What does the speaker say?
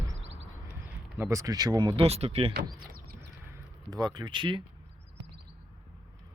На безключовому доступі. Два ключі.